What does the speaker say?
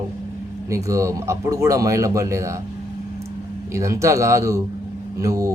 నీకు అప్పుడు కూడా మైండ్లో పడలేదా? ఇదంతా కాదు, నువ్వు.